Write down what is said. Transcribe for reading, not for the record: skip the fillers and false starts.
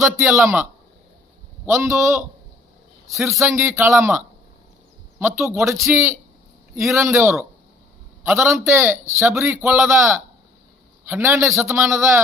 ಸವದತ್ತಿ ಯಲ್ಲಮ್ಮ, ಒಂದು ಸಿರ್ಸಂಗಿ ಕಾಳಮ್ಮ ಮತ್ತು ಗೊಡಚಿ ಈರನ್ ದೇವರು. ಅದರಂತೆ ಶಬರಿ ಕೊಳ್ಳದ 12ನೇ ಶತಮಾನದ.